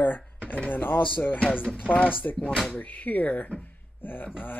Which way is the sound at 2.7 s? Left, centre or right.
Left.